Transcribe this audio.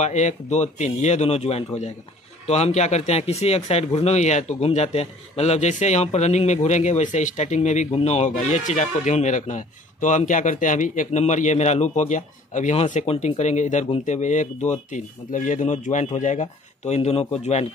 1 2 3, ये दोनों ज्वाइंट हो जाएगा। तो हम क्या करते हैं, किसी एक साइड घूमना ही है तो घूम जाते हैं, मतलब जैसे यहाँ पर रनिंग में घूरेंगे वैसे स्टार्टिंग में भी घूमना होगा, ये चीज़ आपको ध्यान में रखना है। तो हम क्या करते हैं, अभी एक नंबर ये मेरा लूप हो गया। अब यहाँ से काउंटिंग करेंगे इधर घूमते हुए 1 2 3, मतलब ये दोनों ज्वाइंट हो जाएगा। तो इन दोनों को ज्वाइंट।